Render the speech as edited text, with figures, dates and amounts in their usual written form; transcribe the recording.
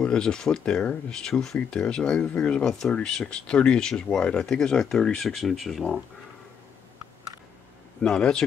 There's a foot there, there's 2 feet there, so I figure it's about 30 inches wide. I think it's like 36 inches long. Now that's a